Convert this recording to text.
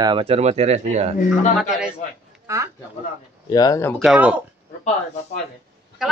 Macam rumah teres punya. Rumah teres. Ha? Ya, yang bukan awak. Berapa ni?